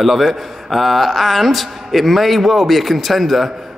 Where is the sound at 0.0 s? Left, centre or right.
Centre.